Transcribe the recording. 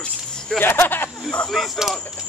Yeah. Please don't.